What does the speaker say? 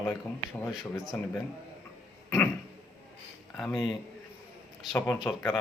আলাইকুম, সবাই শুভেচ্ছা নেবেন। আমি স্বপন সরকার।